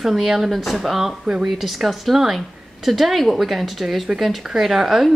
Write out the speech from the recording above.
From the Elements of Art, where we discussed line. Today what we're going to do is we're going to create our own